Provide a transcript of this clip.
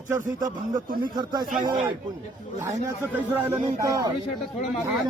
आचारसंहिता भंग तुम्ही करताय साहेब. राहण्याचं काहीच राहिलं नाही इथं. लहान.